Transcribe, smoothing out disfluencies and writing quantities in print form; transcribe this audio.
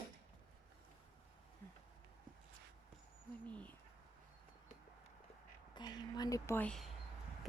มื้อนี้ไก่ยังบ่ทันได้ปล่อย